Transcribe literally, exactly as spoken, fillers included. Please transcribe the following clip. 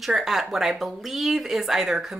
At what I believe is either